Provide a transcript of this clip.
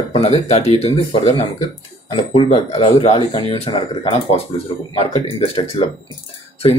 பண்ணது 38 இருந்து ஃபர்தர் நமக்கு அந்த புல் பேக், அதாவது ராலி கன்டினியூஷன் நடக்கிறதுக்கான பாசிபிலிட்டிஸ் இருக்கும். மார்க்கெட் இந்த ஸ்ட்ரக்சரில் போகும். ஸோ.